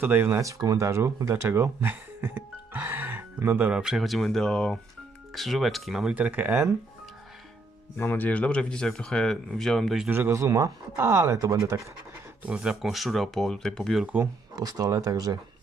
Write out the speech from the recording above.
To daj znać w komentarzu, dlaczego. No dobra, przechodzimy do krzyżóweczki. Mamy literkę N. Mam nadzieję, że dobrze widzicie, jak trochę wziąłem dość dużego zooma, ale to będę tak tą zdrapką szurał tutaj po biurku, po stole, także.